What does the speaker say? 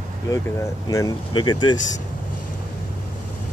Look at that. And then look at this.